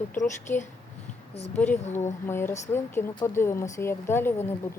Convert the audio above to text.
Трошки зберігло мої рослинки. Ну, подивимося, як далі вони будуть.